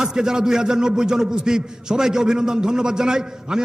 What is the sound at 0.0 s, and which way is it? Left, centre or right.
A man's voice, right.